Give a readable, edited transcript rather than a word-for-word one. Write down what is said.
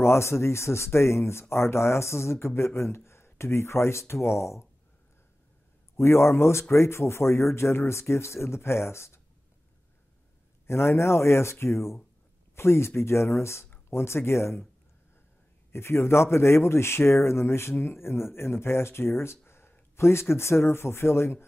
Generosity sustains our diocesan commitment to be Christ to all. We are most grateful for your generous gifts in the past. And I now ask you, please be generous once again. If you have not been able to share in the mission in the past years, please consider fulfilling